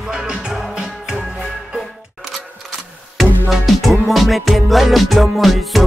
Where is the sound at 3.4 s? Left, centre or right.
Centre.